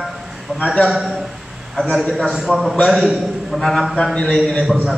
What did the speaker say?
Mengajak agar kita semua kembali menanamkan nilai-nilai persatuan.